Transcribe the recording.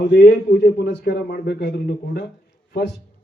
ಯಾವುದೇ ಪೂಜೆ ಪುನಸ್ಕಾರ ಮಾಡಬೇಕಾದ್ರೂ ಕೂಡ ಫಸ್ಟ್.